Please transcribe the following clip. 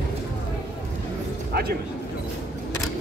Hacım.